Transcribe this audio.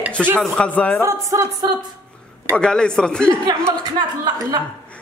شو شحال بقى لزهيره؟ سرط سرط سرط. وكاع لا يسرط. لا كيعمر القناة. لا لا.